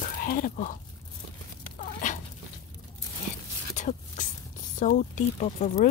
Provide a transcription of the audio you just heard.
Incredible. It took so deep of a root.